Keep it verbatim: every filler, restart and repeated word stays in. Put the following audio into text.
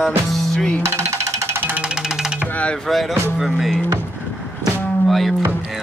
On the street, just drive right over me while you're putting.